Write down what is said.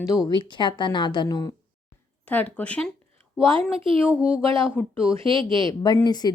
ವಿಖ್ಯಾತನಾದನು. Third question, ವಾಲ್ಮೀಕಿಯು ಹೂಗಳ ಹುಟ್ಟು ಹೇಗೆ ಬಣ್ಣಿಸಿದನು?